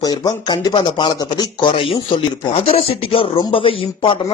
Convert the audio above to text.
போயிருப்போம். கண்டிப்பா அந்த பாலத்தை பத்தி குறையும் சொல்லியிருப்போம். மதுரை சிட்டிக்குள்ள ரொம்பவே இம்பார்ட்டன்ட்.